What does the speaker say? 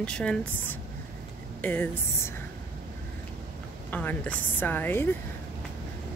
Entrance is on the side.